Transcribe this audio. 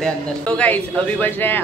अंदर। तो गाइस अभी बज रहे हैं।